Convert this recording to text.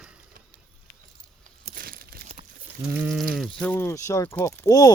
새우 씨알컵. 오!